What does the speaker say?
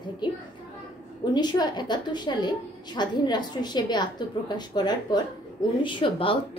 থাকি। 1971 সালে স্বাধীন রাষ্ট্র হিসেবে আত্মপ্রকাশ করার পর 1972।